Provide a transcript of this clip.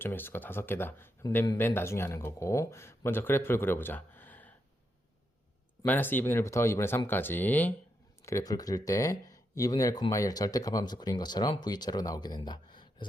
교점 개수가 5개다. 맨 나중에 하는 거고, 먼저 그래프를 그려보자. 마이너스 2분의 1부터 2분의 3까지 그래프를 그릴 때 2분의 1, 1 절대값 함수 그린 것처럼 V자로 나오게 된다. 그래서